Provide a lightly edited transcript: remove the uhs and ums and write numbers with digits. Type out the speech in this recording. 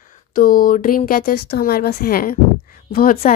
तो dream catchers तो हमारे पास हैं बहुत सारे।